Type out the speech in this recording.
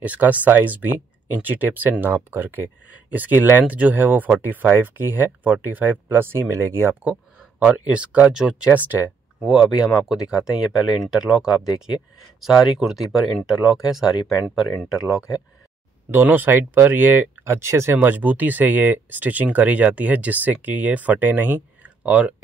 इसका साइज़ भी इंची टेप से नाप करके। इसकी लेंथ जो है वो 45 की है, 45 प्लस ही मिलेगी आपको। और इसका जो चेस्ट है वो अभी हम आपको दिखाते हैं। ये पहले इंटरलॉक आप देखिए, सारी कुर्ती पर इंटरलॉक है, सारी पैंट पर इंटरलॉक है। दोनों साइड पर ये अच्छे से मजबूती से ये स्टिचिंग करी जाती है, जिससे कि ये फटे नहीं और।